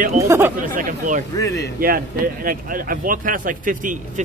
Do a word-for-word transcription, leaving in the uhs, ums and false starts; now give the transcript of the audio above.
All the way to the second floor. Really? Yeah, they- like I- I've walked past like fifty, fifty.